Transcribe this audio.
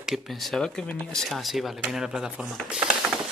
Que pensaba que venía. Ah, sí, vale, viene la plataforma.